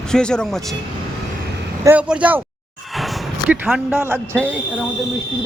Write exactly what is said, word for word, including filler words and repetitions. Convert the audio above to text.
শুয়ে শুয়ে রং মারছে। এ ওপর যাও, কি ঠান্ডা লাগছে। আর আমাদের মিষ্টি।